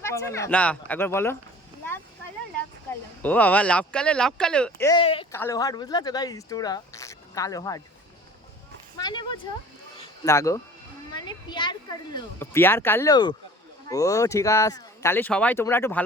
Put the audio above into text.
না, একবার বলো। লাভ কালো, লাভ কালো। ও বাবা, লাভ কালো, লাভ কালো। এ কালো হাট, বুঝলা তো গাইস তোমরা, কালো হাট। মানে বোঝো? না গো। মানে পিয়ার করলো। পিয়ার কাটলো। ও ঠিক আছে, তাহলে সবাই তোমরা একটু ভালো।